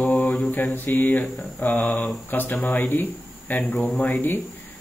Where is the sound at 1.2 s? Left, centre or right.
Centre.